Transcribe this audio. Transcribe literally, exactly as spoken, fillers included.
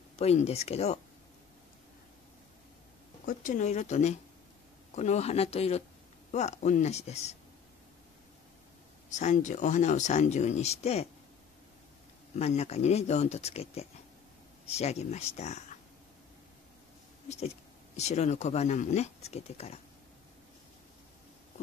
ぽいんですけど、こっちの色とね、このお花と色は同じです。さんじゅう、お花をさんじゅうにして真ん中にねドーンとつけて仕上げました。そして白の小花もねつけてから。